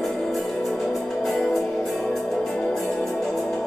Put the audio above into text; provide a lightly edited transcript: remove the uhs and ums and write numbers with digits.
(no speech)